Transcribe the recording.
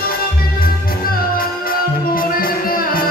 La morena.